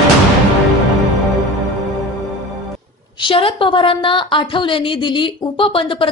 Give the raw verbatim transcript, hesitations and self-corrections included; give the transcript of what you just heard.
शरद पवारांना आठवलेंनी दिली उपपंतप्रधान.